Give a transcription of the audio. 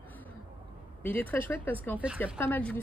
Mais il est très chouette parce qu'en fait, il y a pas mal d'illustrations.